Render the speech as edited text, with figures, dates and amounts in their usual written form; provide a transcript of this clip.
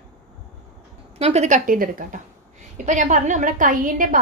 നമുക്കിത് കട്ട് ചെയ്തെടുക്കാം കേട്ടോ. ഇപ്പം ഞാൻ പറഞ്ഞു നമ്മുടെ കൈയിന്റെ